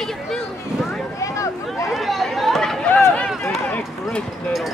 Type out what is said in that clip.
There's an expiration date on.